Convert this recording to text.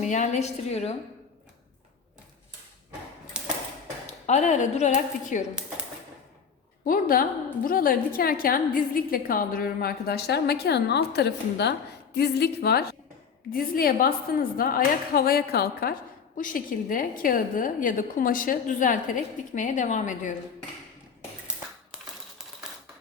Yerleştiriyorum. Ara ara durarak dikiyorum. Burada buraları dikerken dizlikle kaldırıyorum arkadaşlar. Makinenin alt tarafında dizlik var. Dizliğe bastığınızda ayak havaya kalkar. Bu şekilde kağıdı ya da kumaşı düzelterek dikmeye devam ediyorum.